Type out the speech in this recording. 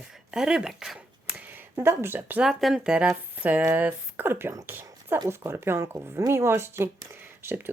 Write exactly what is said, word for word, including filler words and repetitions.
Rybek. Dobrze, zatem teraz skorpionki. Co u skorpionków w miłości? Szybciutko.